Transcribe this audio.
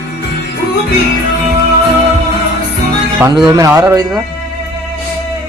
పండ్లు తోమిన ఆరా రోహిత్?